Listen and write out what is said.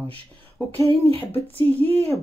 وكاين يحب تسييه.